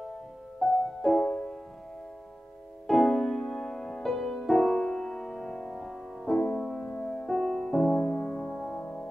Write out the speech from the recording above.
(no speech)